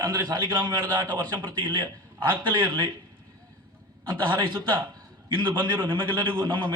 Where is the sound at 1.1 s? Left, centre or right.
Right.